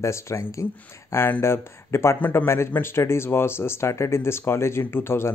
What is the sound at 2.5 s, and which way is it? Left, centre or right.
Speech, left.